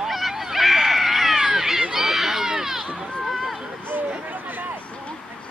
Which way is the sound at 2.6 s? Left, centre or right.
Centre.